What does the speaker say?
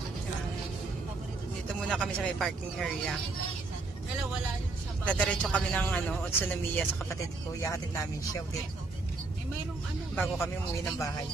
Dito muna kami sa may parking area. Dadiretso kami ng Utsunomiya sa kapatid ko. Ihahatid namin siya ulit bago kami umuwi ng bahay.